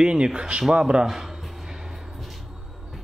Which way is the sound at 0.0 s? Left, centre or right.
Right.